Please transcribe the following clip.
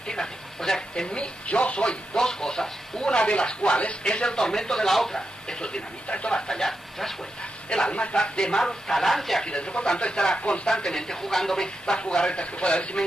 Fíjate, o sea, en mí yo soy dos cosas, una de las cuales es el tormento de la otra. Esto es dinamita, esto va a estallar, ¿te das cuenta? El alma está de mal talante aquí dentro, por tanto estará constantemente jugándome las jugarretas que pueda ver si me